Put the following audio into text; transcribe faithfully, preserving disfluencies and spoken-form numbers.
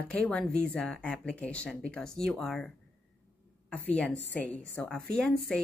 K one visa application because you are a fiancé. So a fiancé.